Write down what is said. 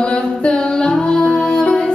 Of the love.